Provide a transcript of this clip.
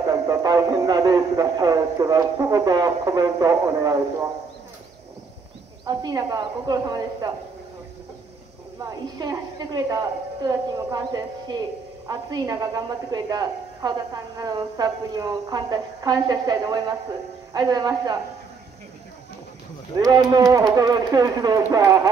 大変なレースだったんですけど、一言コメントお願いします。暑い中ご苦労様でした。一緒に走ってくれた人たちにも感謝ですし、暑い中頑張ってくれた川田さんなどのスタッフにも感謝したいと思います。ありがとうございました。 2番の岡崎選手でした。